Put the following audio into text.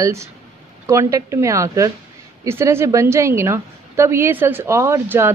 Sales contact में आकर इस तरह से बन जाएंगी ना, तब ये सेल्स और ज़्यादा।